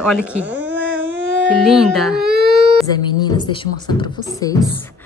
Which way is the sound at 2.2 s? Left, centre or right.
Right.